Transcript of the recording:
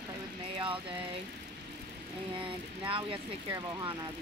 Play with May all day. And now we have to take care of Ohana.